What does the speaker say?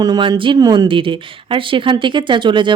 হনুমানজির মন্দিরে। আর সেখান থেকে চলে যাব।